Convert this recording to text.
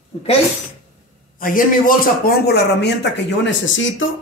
¿Ok? Ahí en mi bolsa pongo la herramienta que yo necesito.